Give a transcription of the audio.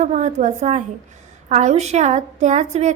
महत्त्वाचं आहे. आयुष्यात त्याच.